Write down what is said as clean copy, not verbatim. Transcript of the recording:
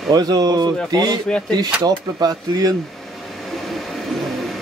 Also die Staplerbatterien,